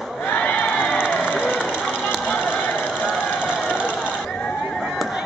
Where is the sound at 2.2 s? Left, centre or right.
Centre.